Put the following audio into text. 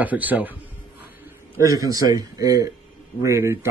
Itself. As you can see, it really